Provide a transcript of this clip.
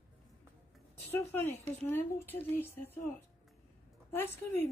It's so funny because when I looked at this, I thought that's going to be